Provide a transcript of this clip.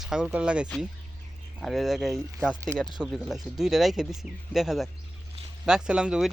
সাগর কলা লাগাইছি, আর এই জায়গায় গাছ থেকে একটা সবজি কলা লাগাইছি, দুইটা রাইখে দিছি, দেখা যাক। রাখছিলাম যে ওইটা।